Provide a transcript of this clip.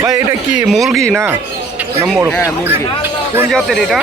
ভাই, এটা কি মুরগি না না মোরগ? হ্যাঁ, মুরগি। কোন জাতের এটা?